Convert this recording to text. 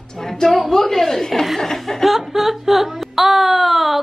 Don't look at it. Oh,